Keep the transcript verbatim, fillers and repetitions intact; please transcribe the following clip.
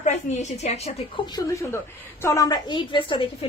Price নিয়ে এসেছি একসাথে, খুব সুন্দর সুন্দর। চলো আমরা এই ড্রেসটা দেখে ফেলি।